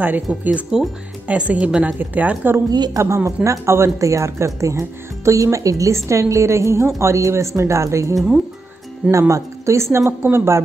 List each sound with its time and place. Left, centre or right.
0.0 s a woman's voice: right
2.7 s a woman's voice: right
3.0 s speech: right
9.3 s speech: right